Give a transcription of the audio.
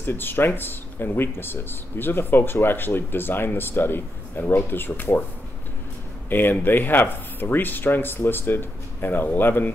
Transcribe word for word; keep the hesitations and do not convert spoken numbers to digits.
Strengths and weaknesses. These are the folks who actually designed the study and wrote this report. And they have three strengths listed and eleven.